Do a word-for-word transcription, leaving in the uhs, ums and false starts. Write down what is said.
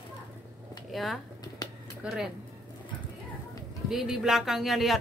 Ya, keren. Di di belakangnya lihat.